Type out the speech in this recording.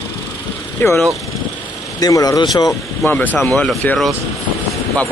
Y bueno, dímelo ruso, vamos a empezar a mover los fierros.